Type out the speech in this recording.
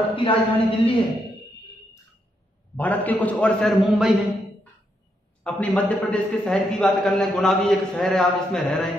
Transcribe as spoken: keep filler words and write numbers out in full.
की राजधानी दिल्ली है। भारत के कुछ और शहर मुंबई है। अपने मध्य प्रदेश के शहर की बात कर लें, गुना भी एक शहर है, आप इसमें रह रहे हैं।